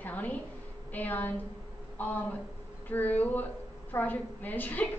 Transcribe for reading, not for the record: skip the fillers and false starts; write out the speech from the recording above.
County, and through project management.